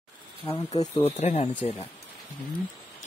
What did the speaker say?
നമുക്ക് സൂത്രം കാണിച്ചു തരാം.